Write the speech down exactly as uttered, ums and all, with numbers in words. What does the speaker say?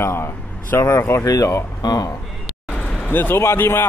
啊，小孩好睡觉啊。你走吧，弟们。